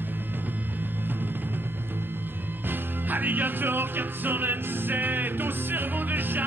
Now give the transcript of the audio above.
Alligator 427 au cerveau de.